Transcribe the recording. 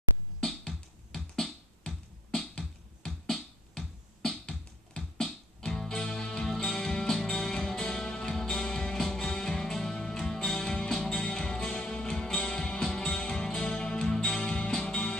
(no speech)